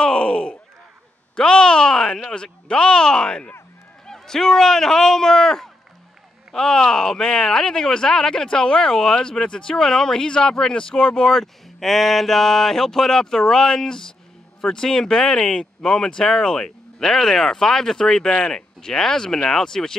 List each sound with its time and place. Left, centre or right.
0.0 s groan: centre
1.3 s a man's voice: centre